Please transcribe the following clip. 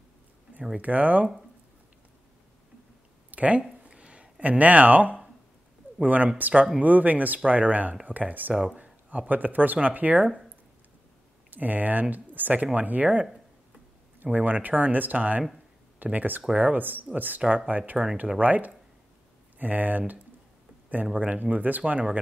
Here we go. Okay, and now we want to start moving the sprite around. Okay, so I'll put the first one up here and the second one here. And we want to turn this time to make a square. Let's start by turning to the right. And then we're going to move this one and we're going